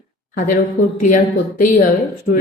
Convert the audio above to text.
হাতের অক্ষর ক্লিয়ার করতেই হবে।